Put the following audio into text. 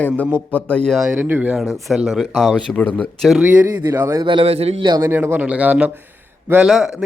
35,000 രൂപയാണ് സെല്ലർ ആവശ്യപ്പെടുന്നത്. ചെറിയ രീതിയിൽ, അതായത് വില പേശലില്ല എന്ന് തന്നെയാണ് പറഞ്ഞിട്ടുള്ളത്. കാരണം വില